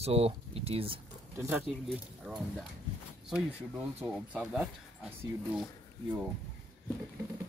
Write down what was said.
So it is tentatively around there. So you should also observe that as you do your.